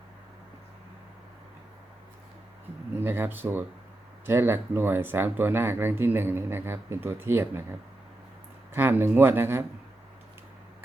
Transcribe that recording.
นี่นะครับสูตรใช้หลักหน่วย3ตัวหน้าครั้งที่1นี้นะครับ เป็นตัวเทียบนะครับ ข้าม1งวดนะครับ